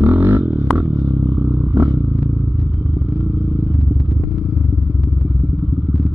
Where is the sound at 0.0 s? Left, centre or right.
Right.